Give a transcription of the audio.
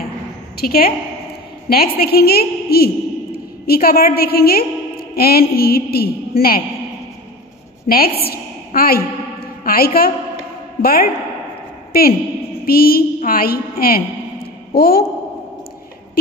ठीक है। नेक्स्ट देखेंगे ई, ई का वर्ड देखेंगे NET, net. Next I, I का word pin, PIN। O।